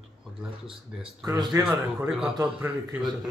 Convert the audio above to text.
Od letos gde je struja Kroz dinare, koliko to otprilike To je izgleda?